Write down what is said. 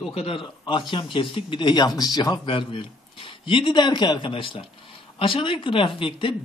O kadar ahkam kestik, bir de yanlış cevap vermeyelim. 7 der ki arkadaşlar. Aşağıdaki grafikte